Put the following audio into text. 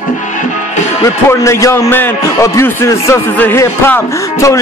Reporting a young man abusing the substance of hip-hop. Totally.